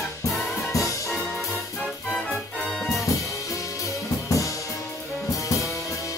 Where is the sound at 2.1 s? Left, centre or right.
Centre.